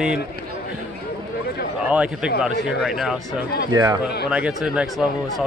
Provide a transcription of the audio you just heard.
All I can think about is here right now. So Yeah. But when I get to the next level, it's all